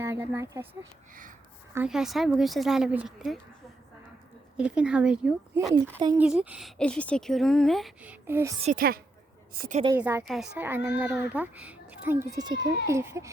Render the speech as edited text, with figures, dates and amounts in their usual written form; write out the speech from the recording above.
Ayarladım arkadaşlar. Arkadaşlar, bugün sizlerle birlikte Elif'in haberi yok ve Elif'ten gizli Elif'i çekiyorum ve sitedeyiz arkadaşlar. Annemler orada. Elif'ten gizli çekiyorum Elif'i.